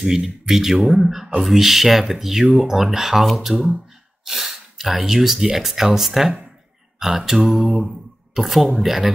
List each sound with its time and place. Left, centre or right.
0.0 s speech: centre
2.4 s speech: right
2.8 s speech: centre